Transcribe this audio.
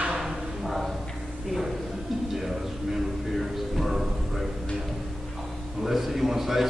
Pierce. Yeah, let's remember Pierce and Myrtle, pray for them. Melissa, you want to say